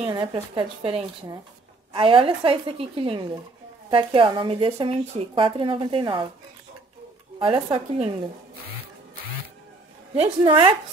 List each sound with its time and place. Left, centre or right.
0.0 s a woman's voice: centre
7.3 s a woman's voice: right
10.1 s a woman's voice: right